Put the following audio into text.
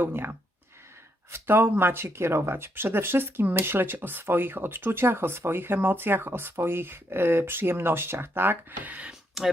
W to macie kierować. Przede wszystkim myśleć o swoich odczuciach, o swoich emocjach, o swoich przyjemnościach, tak?